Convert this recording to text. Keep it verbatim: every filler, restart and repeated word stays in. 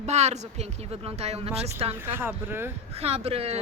Bardzo pięknie wyglądają na Maki, przystankach. Chabry. Chabry.